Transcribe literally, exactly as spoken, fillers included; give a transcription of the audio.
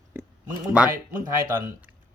มึงมึง บัก ทายมึงทายตอน